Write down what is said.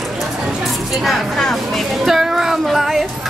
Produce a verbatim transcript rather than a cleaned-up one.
Sit down, sit down, baby. Turn around, Malaya.